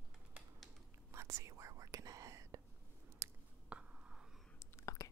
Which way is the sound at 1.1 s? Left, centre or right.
Right.